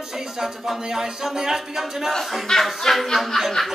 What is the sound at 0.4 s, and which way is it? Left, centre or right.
Speech, centre.